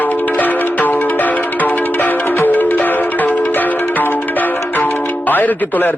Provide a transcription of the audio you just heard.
1900.